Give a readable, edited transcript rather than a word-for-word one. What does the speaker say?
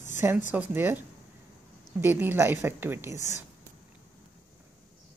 Sense of their daily life activities.